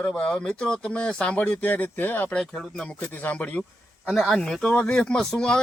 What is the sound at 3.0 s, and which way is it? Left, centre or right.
A man's voice, left.